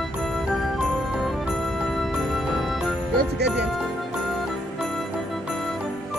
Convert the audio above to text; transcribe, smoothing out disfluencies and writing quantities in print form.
You want to get the